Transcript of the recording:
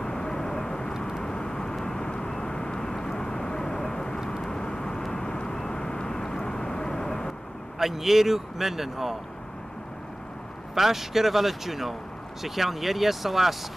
An Earraich Mendenhall. Faisg air a' bhaile Juneau, sa cheann ear-dheas Alaska.